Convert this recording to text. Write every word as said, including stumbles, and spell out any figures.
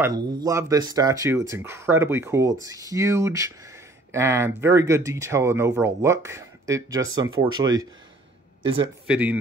I love this statue. It's incredibly cool. It's huge and very good detail and overall look. It just unfortunately isn't fitting.